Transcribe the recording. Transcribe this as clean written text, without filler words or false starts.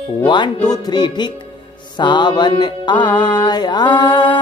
1 2 3, ठीक। सावन आया।